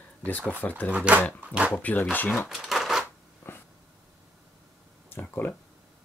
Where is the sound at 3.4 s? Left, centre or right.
Left.